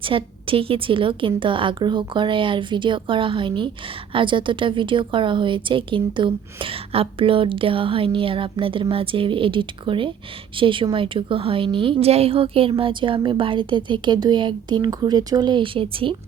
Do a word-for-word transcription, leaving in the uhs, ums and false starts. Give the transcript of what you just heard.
ইচ্ছা ঠিকই ছিল, কিন্তু আগ্রহ করায় আর ভিডিও করা হয়নি। আর যতটা ভিডিও করা হয়েছে কিন্তু আপলোড দেওয়া হয়নি, আর আপনাদের মাঝে এডিট করে সেই সময়টুকু হয়নি। যাই হোক, এর মাঝে আমি বাড়িতে থেকে দুই একদিন ঘুরে চলে এসেছি।